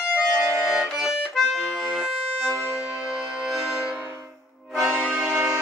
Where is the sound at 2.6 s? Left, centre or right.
Right.